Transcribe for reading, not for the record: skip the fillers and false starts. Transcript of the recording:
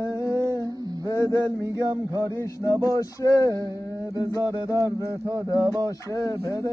به دل می‌گم کاریش نباشه، بذاره درد تا دواشه.